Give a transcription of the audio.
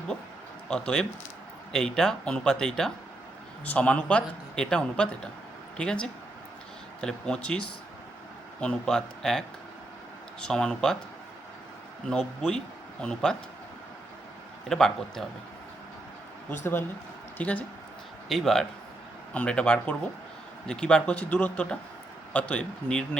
অতএব এইটা অনুপাত এইটা সমানুপাত এটা অনুপাত এটা, ঠিক আছে? তাহলে 25 অনুপাত 1 সমানুপাত 90 অনুপাত, এটা বার করতে হবে, বুঝতে পারলে? ঠিক আছে। এইবার আমরা এটা বার করব যে কি বার করছি, দূরত্বটা। অতএব নির্ণয়।